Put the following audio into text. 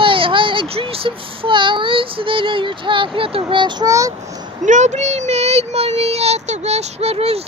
I drew you some flowers, and then you're talking at the restaurant. Nobody made money at the restaurant.